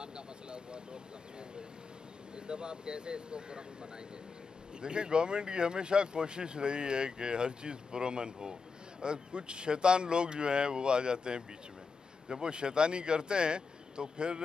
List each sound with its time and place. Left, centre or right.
0.0 s vehicle: right
2.3 s speech: right
4.7 s speech: right